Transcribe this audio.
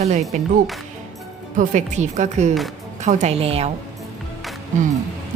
ก็เลยเป็นรูป perfective ก็คือเข้าใจแล้ว